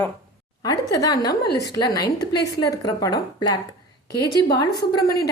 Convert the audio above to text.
அடுத்ததா நம்ம லிஸ்ட்ல 9th பிளேஸ்ல இருக்கிற படம் பிளாக். கேஜி பாலசுப்ரமணி.